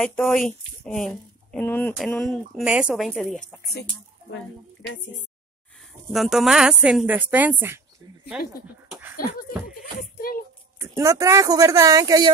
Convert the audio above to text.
Ahí estoy en un mes o 20 días. Sí, bueno, gracias. Don Tomás en despensa. No trajo, ¿verdad? Que.